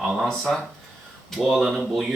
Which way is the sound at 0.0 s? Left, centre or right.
Centre.